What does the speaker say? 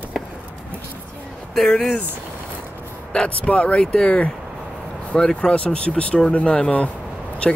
There it is. That spot right there. Right across from Superstore Nanaimo. Check